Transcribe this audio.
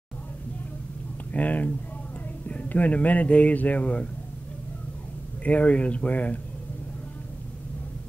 And during the many days there were areas where